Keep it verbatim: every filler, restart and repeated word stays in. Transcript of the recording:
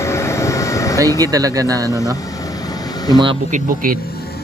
Maigi talaga na ano, no? Yung mga bukid-bukid.